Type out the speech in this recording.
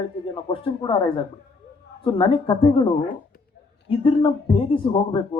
ಹೇಳ್ತಿದ್ಯಾ ಅನ್ನೋ ಕ್ವಶನ್ ಕೂಡ ರೈಸ್ ಆಗ್ಬಿಡುತ್ತೆ. ಸೊ ನನಗೆ ಕತೆಗಳು ಇದನ್ನ ಭೇದಿಸಿ ಹೋಗಬೇಕು.